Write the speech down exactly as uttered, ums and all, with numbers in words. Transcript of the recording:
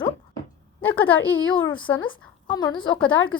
Ne kadar iyi yoğurursanız hamurunuz o kadar güzel.